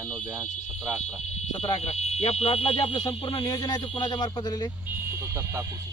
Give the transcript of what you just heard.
92821711. 1711. या प्लॉटला जे आपलं संपूर्ण नियोजन आहे ते कोणाच्या मार्फत झालेले? सुखकर्ता कृषी.